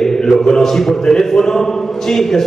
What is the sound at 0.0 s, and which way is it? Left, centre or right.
A man's voice, centre.